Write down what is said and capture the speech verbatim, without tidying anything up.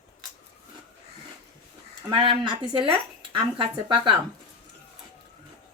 আমার নাতি ছেলে আম খাচ্ছে, পাকা আম।